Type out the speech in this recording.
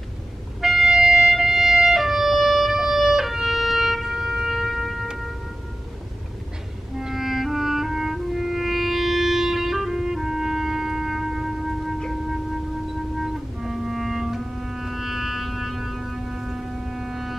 (no speech)